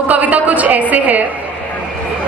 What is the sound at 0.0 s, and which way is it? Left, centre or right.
A woman's voice, right.